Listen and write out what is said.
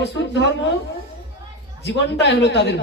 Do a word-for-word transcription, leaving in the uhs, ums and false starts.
পশুর ধর্ম জীবনটাই হলো তাদের।